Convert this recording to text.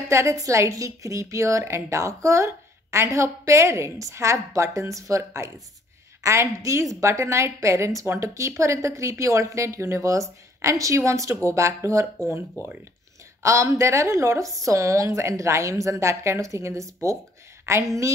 That it's slightly creepier and darker, and her parents have buttons for eyes. And these button-eyed parents want to keep her in the creepy alternate universe, and she wants to go back to her own world. There are a lot of songs and rhymes and that kind of thing in this book, and